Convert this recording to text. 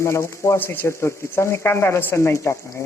मला उपवास आहे चतुर्थीचा. मी कांदा लसण नाही टाकणार.